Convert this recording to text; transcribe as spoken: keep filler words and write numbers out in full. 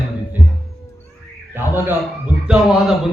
ಅನ್ನೋದಿರ್ಲಿಲ್ಲ. ಯಾವಾಗ ಬುದ್ಧವಾದ.